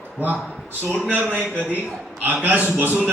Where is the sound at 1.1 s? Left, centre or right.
Right.